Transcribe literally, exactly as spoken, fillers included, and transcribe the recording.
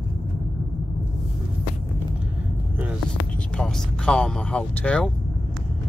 There's just past the Karma Hotel.